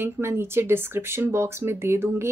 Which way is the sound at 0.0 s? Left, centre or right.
Right.